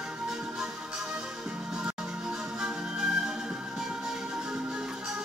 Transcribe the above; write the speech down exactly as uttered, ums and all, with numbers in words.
(no speech)